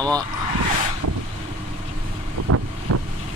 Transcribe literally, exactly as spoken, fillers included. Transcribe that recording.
Ama.